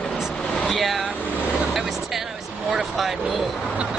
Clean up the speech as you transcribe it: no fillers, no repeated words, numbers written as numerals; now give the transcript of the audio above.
Yeah, I was 10, I was mortified.